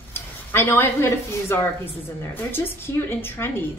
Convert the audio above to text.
I know I've got a few Zara pieces in there. They're just cute and trendy.